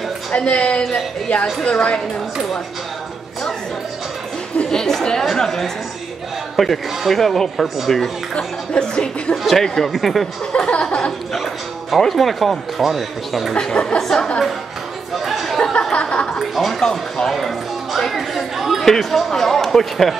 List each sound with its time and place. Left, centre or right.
0.3 s speech: left
4.6 s a woman's voice: centre
8.4 s speech: centre
9.3 s speech: centre
10.7 s speech: left
11.3 s speech: centre
13.6 s a woman's voice: centre
15.1 s chatter: centre
15.9 s a sound: centre
16.3 s a sound: centre
16.9 s speech: centre